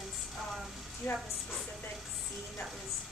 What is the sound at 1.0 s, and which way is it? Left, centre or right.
Speech, left.